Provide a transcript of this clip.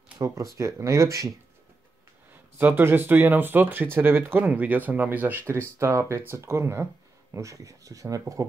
Jsou prostě nejlepší. Za to, že stojí jenom 139 korun. Viděl jsem tam i za 400 500 korun, jo? Nůžky, což jsem nepochopil.